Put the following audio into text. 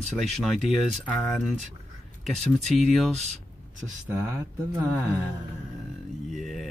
Insulation ideas and get some materials to start the van. Yeah.